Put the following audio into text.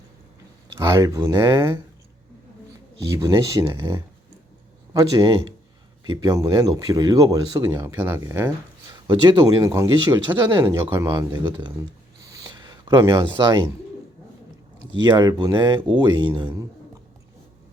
R분의 2분의 C네. 맞지? 빗변분의 높이로 읽어버렸어, 그냥 편하게. 어쨌든 우리는 관계식을 찾아내는 역할만 하면 되거든. 그러면 sin 2R분의 5A는